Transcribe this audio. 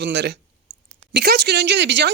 Bunları. Birkaç gün önce de bir can